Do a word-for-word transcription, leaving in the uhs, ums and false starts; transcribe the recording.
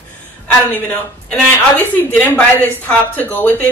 I don't even know. And I obviously didn't buy this top to go with it.